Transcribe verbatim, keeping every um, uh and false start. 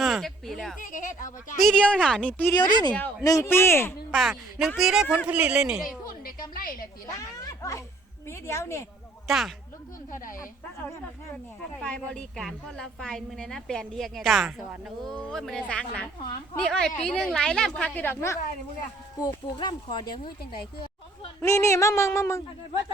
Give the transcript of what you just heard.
จักปีแล้ว ปีเดียวค่ะ นี่ปีเดียวดินี่หนึ่งปีป่ะหนึ่งปีได้ผลผลิตเลยนี่ ได้ทุนได้กำไรเลยตีละ ปีเดียวนี่ จ้ะ ลงทุนเท่าใด ฝ่ายบริการคนละฝ่ายมือในนะแปลนเดียกไง จ้ะ สอนโอ้ยมันได้สร้างหลังนี่อ้อยปีหนึงหลายลำคักกี่ดอกเนาะปลูกปลูกลำคอเดี๋ยวฮื้อจังใดคือ นี่นี่มาเมืองมาเมือง